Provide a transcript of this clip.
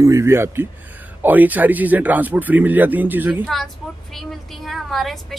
हुई हुई है आपकी। और ये सारी चीज़ें ट्रांसपोर्ट फ्री मिल जाती हैं इन चीज़ों की? ट्रांसपोर्ट फ्री मिलती है। हमारा।